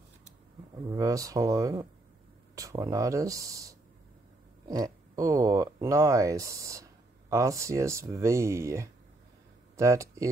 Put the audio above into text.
Reverse Holo, Tornadus. And, oh, nice. Arceus V. That